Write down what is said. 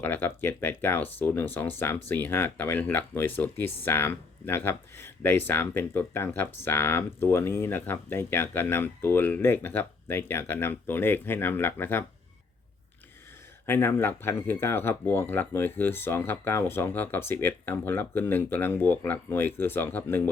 อะไรครับ7 8 9 0 1 2 3 4 5ต่อไปหลักหน่วยสูตรที่3นะครับได้ 3 เป็นตัวตั้งครับ 3 ตัวนี้นะครับได้จากการนำตัวเลขนะครับ ได้จากการนำตัวเลขให้นำหลักนะครับ ให้นำหลักพันคือ 9 ครับบวกหลักหน่วยคือ 2 ครับ9บวก2เท่ากับ 11นำผลลัพธ์คือ1ตัวลังบวกหลักหน่วยคือ 2 ครับ1บวก